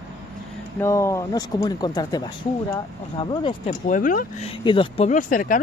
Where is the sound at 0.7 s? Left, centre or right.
Centre.